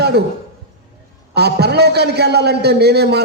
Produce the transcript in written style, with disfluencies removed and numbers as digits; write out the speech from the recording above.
ఆ పరలోకానికి వెళ్ళాలంటే నేనే.